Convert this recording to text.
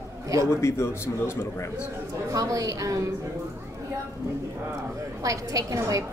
Yeah. What would be some of those middle grounds? Probably like taking away.